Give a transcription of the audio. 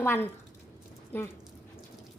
วัล นะ